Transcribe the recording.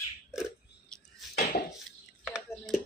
क्या कर रही हूँ?